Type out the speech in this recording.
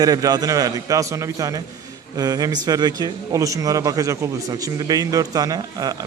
Cerebri adını verdik. Daha sonra bir tane hemisferdeki oluşumlara bakacak olursak. Şimdi beyin 4 tane.